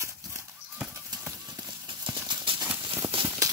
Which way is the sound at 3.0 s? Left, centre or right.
Right.